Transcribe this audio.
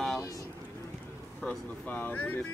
Fouls. Personal fouls.